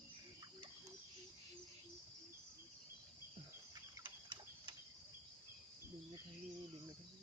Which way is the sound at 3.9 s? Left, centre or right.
Centre.